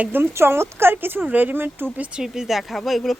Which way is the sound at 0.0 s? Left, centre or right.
Right.